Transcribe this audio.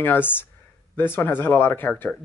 Us. This one has a hell of a lot of character.